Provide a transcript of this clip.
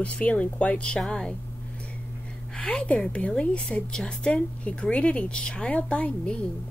Was feeling quite shy. "Hi there, Billy," said Justin. He greeted each child by name.